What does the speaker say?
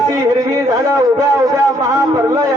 हिरवी झाडं उभ्या उभ्या महाप्रलय.